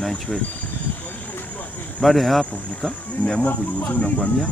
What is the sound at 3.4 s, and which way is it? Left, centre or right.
Speech, left.